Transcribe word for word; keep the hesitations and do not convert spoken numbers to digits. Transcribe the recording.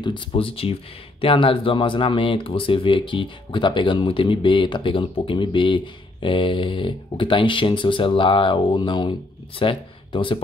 Do dispositivo. Tem a análise do armazenamento, que você vê aqui o que está pegando muito M B, está pegando pouco M B, é, o que está enchendo seu celular ou não, certo? Então você